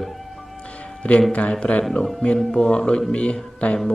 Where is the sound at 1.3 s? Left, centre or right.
Left.